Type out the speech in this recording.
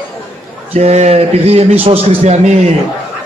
Και επειδή εμείς ως χριστιανοί